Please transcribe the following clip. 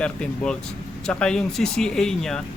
13 volts. Tsaka yung CCA niya,